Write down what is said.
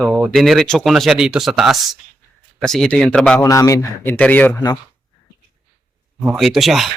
So, diniretso ko na siya dito sa taas. Kasi ito yung trabaho namin, interior, no? Oh, ito siya.